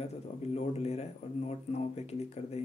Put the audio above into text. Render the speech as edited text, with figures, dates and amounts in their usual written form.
तो अभी लोड ले रहा है और नोट now पे क्लिक कर देंगे।